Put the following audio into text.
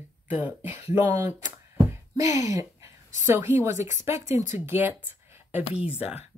The long man. So he was expecting to get a visa.